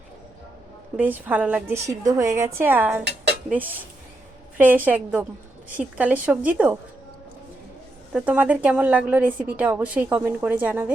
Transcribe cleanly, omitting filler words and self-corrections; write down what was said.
বেশ ভালো লাগছে, সিদ্ধ হয়ে গেছে আর বেশ ফ্রেশ একদম, শীতকালের সবজি তো। তো তোমাদের কেমন লাগলো রেসিপিটা অবশ্যই কমেন্ট করে জানাবে।